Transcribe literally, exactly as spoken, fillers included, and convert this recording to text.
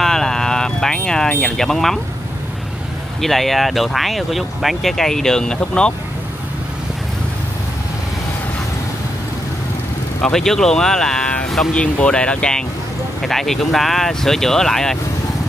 Là bán nhà chợ bán mắm với lại đồ Thái cô chú, bán trái cây đường thốt nốt. Còn phía trước luôn á là công viên Bồ Đề Đạo Tràng, hiện tại thì cũng đã sửa chữa lại rồi.